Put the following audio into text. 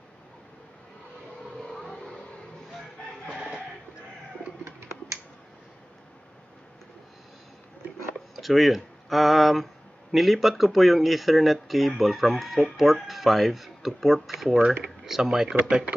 So yun. Nilipat ko po yung Ethernet cable from port 5 to port 4 sa MikroTik ko.